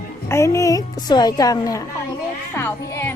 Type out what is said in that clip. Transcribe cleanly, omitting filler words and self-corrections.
ไอ้นี่สวยจังเนี่ย ของลูกสาวพี่แอน